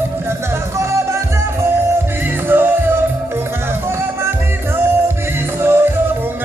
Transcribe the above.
Bakolo banzembo biso yo, bakolo mabina biso yo.